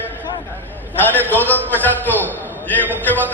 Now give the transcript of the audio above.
కానీ దురదృష్టవశాత్తు ఈ ముఖ్యమంత్రి.